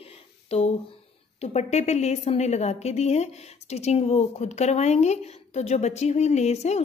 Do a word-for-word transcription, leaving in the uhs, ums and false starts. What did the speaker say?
तो दुपट्टे पे लेस हमने लगा के दी है, स्टिचिंग वो खुद करवाएंगे। तो जो बची हुई लेस है।